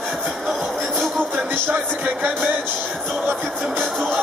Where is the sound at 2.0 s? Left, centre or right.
Right.